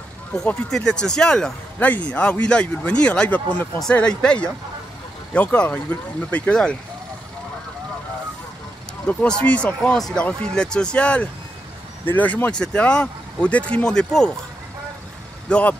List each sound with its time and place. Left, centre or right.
0.7 s speech: centre
9.0 s speech: centre
9.9 s speech: centre
15.4 s speech: centre